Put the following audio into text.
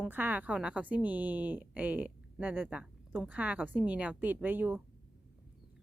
รงขาเขานะ เขาสิมีไอ้นั่นน่ะจ้ะ ตรงขาเขาสิมีแนวติดไว้อยู่